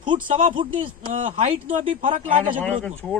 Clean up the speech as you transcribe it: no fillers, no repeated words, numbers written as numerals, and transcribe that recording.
ફૂટ 1.25 ફૂટની હાઈટનો બી ફરક લાગે છે ગ્રોથમાં. છોડ.